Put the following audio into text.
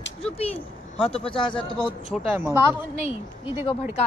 Rupees. हाँ तो 50,000 तो बहुत छोटा अमाउंट है। बाबू नहीं, ये देखो भड़का।